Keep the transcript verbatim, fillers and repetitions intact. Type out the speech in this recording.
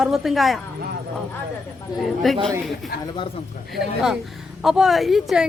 അറുപത്തും കായ. മലബാർ സംസ്കാരം. ആ, അപ്പോൾ ഈ.